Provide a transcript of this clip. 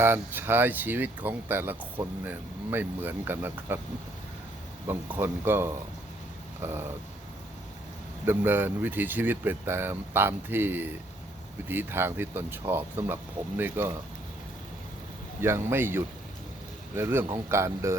การใช้ชีวิตของแต่ละคนเนี่ยไม่เหมือนกันนะครับ บางคนก็ ดำเนินวิถีชีวิตไปตามที่ วิถีทางที่ตนชอบสำหรับผมนี่ก็ ยังไม่หยุด ในเรื่องของการเดิน